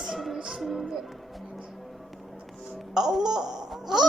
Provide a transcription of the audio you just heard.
Şimdi Allah.